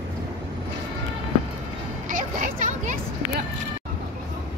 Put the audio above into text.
Ayo guys, ciao guys. Ya.